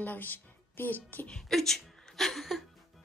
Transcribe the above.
1, 2, 3.